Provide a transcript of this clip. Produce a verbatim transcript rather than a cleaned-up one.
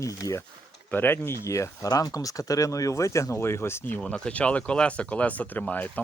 Є. Передній є. Ранком з Катериною витягнули його з снігу, накачали колеса, колеса тримають. Там.